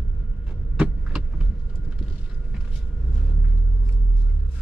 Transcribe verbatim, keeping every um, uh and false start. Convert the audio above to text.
(no speech)